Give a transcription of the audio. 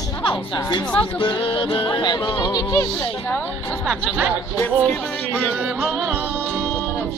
Kiepski byłby mąż. To z babcią, tak? Kiepski byłby mąż.